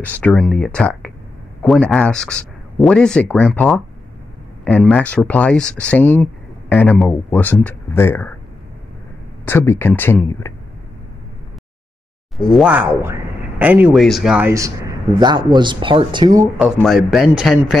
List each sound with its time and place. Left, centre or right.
0.0 s speech: centre
9.5 s speech: centre
12.4 s speech: centre
14.5 s speech: centre
16.5 s speech: centre